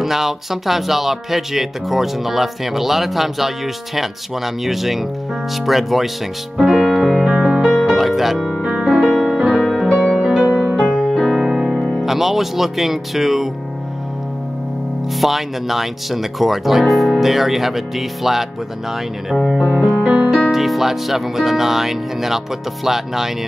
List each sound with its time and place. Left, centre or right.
0.0 s speech: centre
6.6 s music: centre
7.2 s music: right
7.6 s music: centre
9.1 s music: centre
9.5 s music: centre
9.8 s music: centre
10.1 s music: centre
10.8 s music: centre
12.0 s speech: centre
15.1 s speech: centre
20.0 s music: right
20.2 s music: centre
20.5 s speech: centre